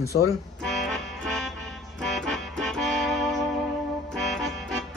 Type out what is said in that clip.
En sol.